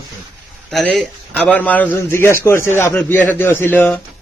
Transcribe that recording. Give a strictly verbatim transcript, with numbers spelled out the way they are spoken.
তাহলে আবার মানুষজন জিজ্ঞেস করছে যে আপনার বিয়ে শাদী হয়েছিল।